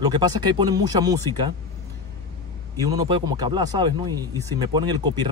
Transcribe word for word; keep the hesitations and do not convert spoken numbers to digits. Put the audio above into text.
Lo que pasa es que ahí ponen mucha música y uno no puede como que hablar, ¿sabes? ¿No? Y, y si me ponen el copyright.